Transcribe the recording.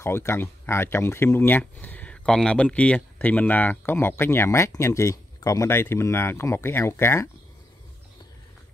Khỏi cần trồng thêm luôn nha. Còn bên kia thì mình có một cái nhà mát nha anh chị. Còn bên đây thì mình có một cái ao cá.